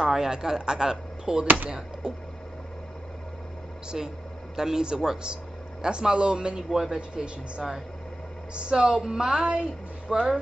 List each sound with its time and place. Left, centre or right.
0.0 s speech: centre
3.9 s speech: centre
6.7 s speech: centre
7.0 s speech: right
10.0 s speech: centre